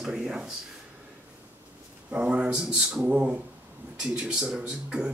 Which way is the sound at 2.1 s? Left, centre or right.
Centre.